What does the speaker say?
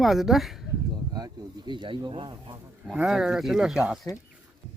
মাছ এটা? ওদিকে যাই বাবা। হ্যাঁ কাকা, চলো। আসে।